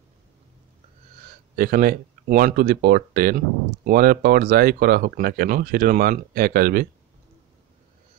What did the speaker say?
এখানে 1 to the power 10, ওয়ানের পাওয়ার যাই করা হোক না কেন সেটার মান 1 আসবে।